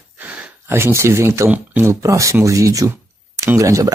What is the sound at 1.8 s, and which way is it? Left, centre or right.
Speech, right.